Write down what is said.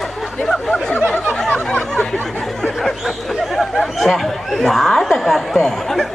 ಛೇ, ದಾದ ಕತ್ತೆ.